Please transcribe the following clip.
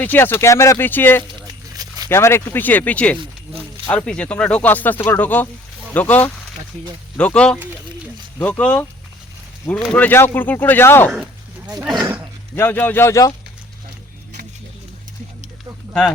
পিছিয়ে আসো, ক্যামেরা পিছিয়ে, ক্যামেরা একটু পিছিয়ে, পিছিয়ে, আরো পিছিয়ে। তোমরা ঢোকো, আস্তে আস্তে করে ঢোকো, ঢোকো, ঢোকো, ঢোকো, গুড়গুড় করে যাও, কুড়কুড় করে যাও, যাও যাও যাও যাও। হ্যাঁ।